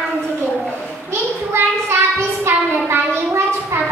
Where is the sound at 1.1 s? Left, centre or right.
Right.